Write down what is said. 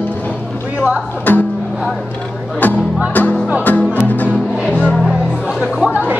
We lost the The court case.